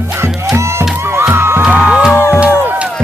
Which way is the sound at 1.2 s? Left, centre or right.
Right.